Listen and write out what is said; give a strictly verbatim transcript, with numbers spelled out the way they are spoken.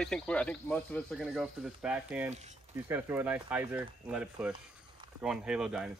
I think we're, I think most of us are gonna go for this backhand. You just gotta throw a nice hyzer and let it push. Going Halo Dynasty.